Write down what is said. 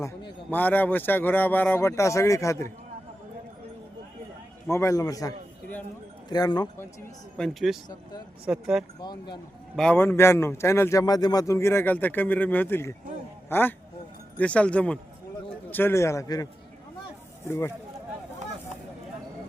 मारा बशा घोरा बारा बट्टा सगळी खात्री. मोबाईल नंबर सांग. 93 25 70 52 92. चॅनलच्या माध्यमातून गिरायकाला तर कमी रमी होतील की? हा, देशाल जमून. चलो याला फिर पुढे वळ.